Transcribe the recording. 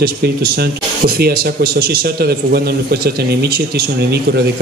Spiritus Sancto, Fias aquae socisata defugando noquestat nemici et isum nemico.